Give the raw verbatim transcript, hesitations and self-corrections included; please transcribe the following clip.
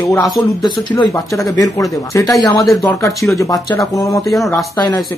ওর আসল উদ্দেশ্য ছিল ওই বাচ্চাটাকে বের করে দেওয়া। সেটাই আমাদের দরকার ছিল যে বাচ্চাটা কোনো মতে যেন রাস্তায় না এসে।